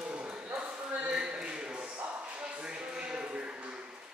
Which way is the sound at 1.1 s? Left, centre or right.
Right.